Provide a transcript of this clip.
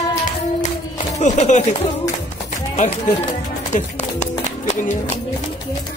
के पनि?